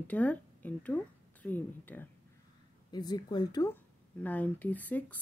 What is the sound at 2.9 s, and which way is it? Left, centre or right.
Speech, centre.